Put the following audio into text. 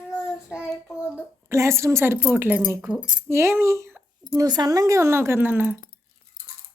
సరిపోదు. Class room సరిపోవట్లేదు నీకు. ఏమి, నువ్వు సన్నంగా ఉన్నావు కదా నాన్న.